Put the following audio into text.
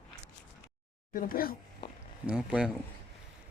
Pero poyahu. No, poyahu.